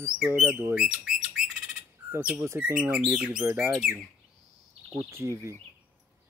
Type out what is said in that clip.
Exploradores. Então, se você tem um amigo de verdade, cultive.